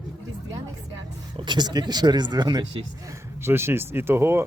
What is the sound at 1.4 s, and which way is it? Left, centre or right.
Speech, right.